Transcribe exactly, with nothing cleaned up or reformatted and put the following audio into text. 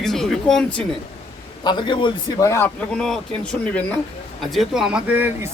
কিন্তু খুবই কম চিনে, তাদেরকে বলছি ভাইয়া আপনার কোনো টেনশন নেবেন না। আর যেহেতু আমাদের।